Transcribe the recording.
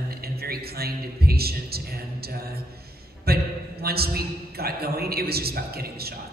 And very kind and patient, and but once we got going, it was just about getting the shot.